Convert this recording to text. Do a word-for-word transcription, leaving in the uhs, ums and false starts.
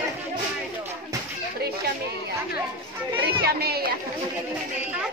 Tricia Mea. Tricia Mea.